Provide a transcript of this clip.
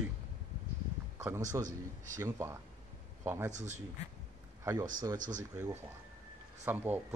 可能涉及刑法、妨害秩序，还有社会秩序维护法、散播不。